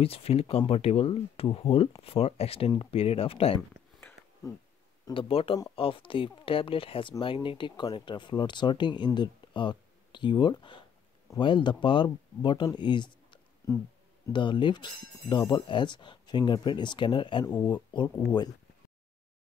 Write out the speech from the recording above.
Which feel comfortable to hold for extended period of time. The bottom of the tablet has magnetic connector for sorting in the keyboard, while the power button is the left double as fingerprint scanner and work well.